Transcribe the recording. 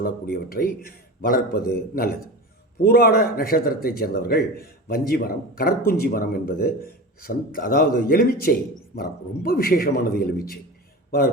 சொல்லக்கூடியவற்றை வளர்ப்பது நல்லது. பூராட நட்சத்திரத்தைச் சேர்ந்தவர்கள் வஞ்சி மரம், கடற்குஞ்சி மரம் என்பது அதாவது எலுமிச்சை மரம் ரொம்ப விசேஷமானது. எலுமிச்சை.